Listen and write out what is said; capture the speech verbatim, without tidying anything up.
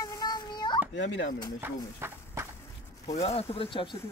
یا همین امر مش بومش. خب یارا تو برو چپسه.